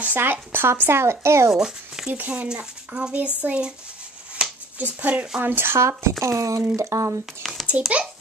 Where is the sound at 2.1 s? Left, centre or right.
Right.